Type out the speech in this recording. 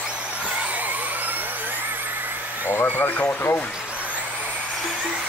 On reprend le contrôle.